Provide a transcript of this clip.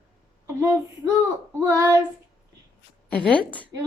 Ama su var. Evet.